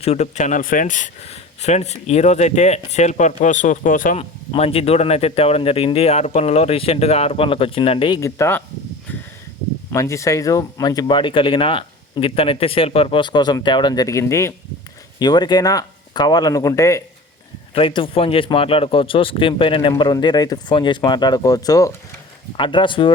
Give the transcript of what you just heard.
YouTube channel friends. ఈరోజు అయితే sale purpose కోసం మంచి దూడనైతే తేవడం జరిగింది. ఆరు పనులలో రీసెంట్గా ఆరు పనులకు వచ్చిందండి గిత్త. మంచి సైజు, మంచి బాడీ కలిగిన గిత్తనైతే సేల్ పర్పస్ కోసం తేవడం జరిగింది. ఎవరికైనా కావాలనుకుంటే రైతుకు ఫోన్ చేసి మాట్లాడుకోవచ్చు. స్క్రీన్ పైన నెంబర్ ఉంది, రైతుకు ఫోన్ చేసి మాట్లాడుకోవచ్చు. అడ్రస్ వివరాలు.